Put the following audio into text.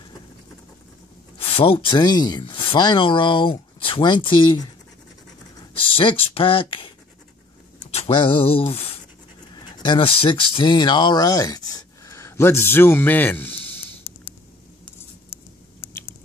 14. Final row, 20. 6-pack, 12, and a 16. All right. Let's zoom in.